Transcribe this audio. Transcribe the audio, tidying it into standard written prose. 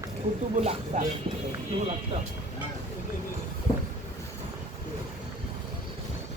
কুতুবুল আকতাব। কুতুবুল আকতাব।